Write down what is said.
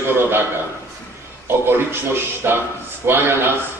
Rodaka. Okoliczność ta skłania nas